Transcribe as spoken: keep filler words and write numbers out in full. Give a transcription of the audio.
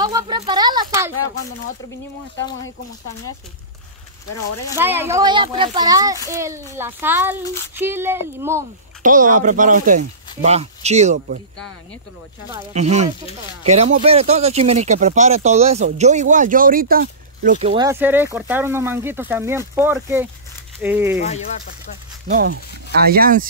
Voy a preparar la salsa. Pero cuando nosotros vinimos estamos ahí como están esos. Pero ahora ya Vaya, yo voy a preparar el, la sal, chile, limón. Todo va a preparar usted. Va, chido pues. Aquí está, en esto lo voy a echar. Vaya, uh-huh. Queremos ver entonces, Chimini, que prepare todo eso. Yo igual, yo ahorita lo que voy a hacer es cortar unos manguitos también porque... Eh, ¿Vas a llevar para tu casa? No, allá en